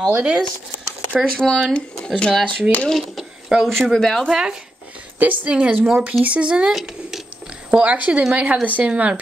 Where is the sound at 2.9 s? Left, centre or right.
Centre.